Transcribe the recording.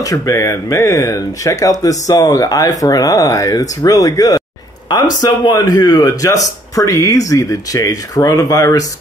Contraband, man, check out this song, Eye for an Eye. It's really good. I'm someone who adjusts pretty easy to change. Coronavirus.